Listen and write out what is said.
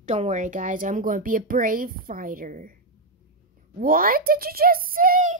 Don't worry, guys. I'm going to be a brave fighter. What did you just say?